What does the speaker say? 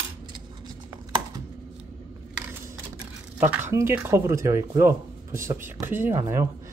딱 한 개 컵으로 되어 있고요. 보시다시피 크진 않아요.